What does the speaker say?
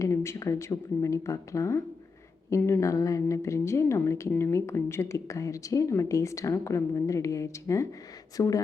2 நிமிஷம் கழித்து ஓப்பன் பண்ணி பார்க்கலாம். இன்னும் நல்லா எண்ணெய் பிரிஞ்சு நம்மளுக்கு இன்னுமே கொஞ்சம் திக்காயிருச்சு. நம்ம டேஸ்ட்டான குழம்பு வந்து ரெடி ஆயிடுச்சுங்க. சூடாக.